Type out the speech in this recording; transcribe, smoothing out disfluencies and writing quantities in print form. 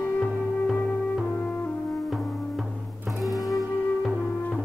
(no speech)